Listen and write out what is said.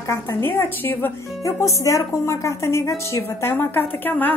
Carta negativa, eu considero como uma carta negativa, tá? É uma carta que amarra.